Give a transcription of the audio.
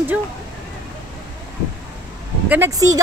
Jo. Ganagsiga.